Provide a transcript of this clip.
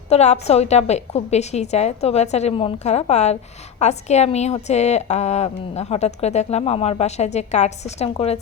তো রাফসা ওইটা খুব বেশিই চায়, তো বেচারির মন খারাপ। আর আজকে আমি হচ্ছে হঠাৎ করে দেখলাম আমার বাসায় যে কার্ড সিস্টেম করেছে।